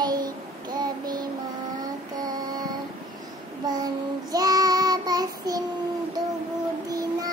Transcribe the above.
Bimaka Punjab Sindhu.